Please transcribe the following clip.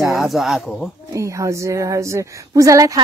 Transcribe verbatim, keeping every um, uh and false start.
आज आएको हो। ए हजुर हजुर, पूजालाई थाहा।